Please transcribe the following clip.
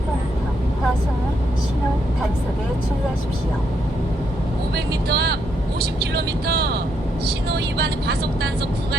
과속 및 신호 단속에 주의하십시오. 500m 앞 50km 신호 위반 과속 단속 구간.